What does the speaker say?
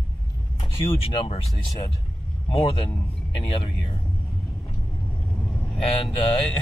Huge numbers, they said, more than any other year. And